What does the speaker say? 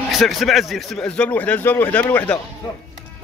حسب حسب عزين، حسب الزوب بالوحدة، الزوب بالوحدة، بالوحدة.